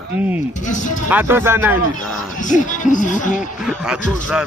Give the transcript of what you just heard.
Atoza nani? Atoza.